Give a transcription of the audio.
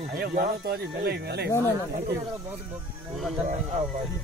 Ayo, mano to aji melei, melei. No, no, no.